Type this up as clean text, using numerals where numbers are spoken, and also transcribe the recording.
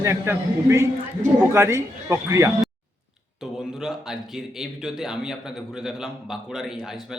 একটা খুবই উপকারী প্রক্রিয়া। তো বন্ধুরা, আজকের এই ভিডিওতে আমি আপনাদের ঘুরে দেখালাম বাঁকুড়ার এই আইস মেলা।